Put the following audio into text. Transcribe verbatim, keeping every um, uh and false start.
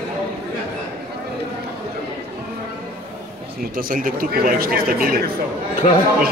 Nu, tas ant degtukų vaikšto stabiliai. Ką?